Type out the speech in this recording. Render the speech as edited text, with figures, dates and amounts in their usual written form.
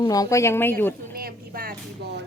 ลุงหนอมก็ยังไม่หยุด แนมพี่บ้าพี่บอล